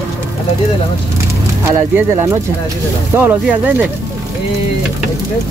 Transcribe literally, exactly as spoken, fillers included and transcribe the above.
A las diez de la noche. A las diez de la noche. A las diez de la noche. ¿Todos los días vende? Eh, excepto.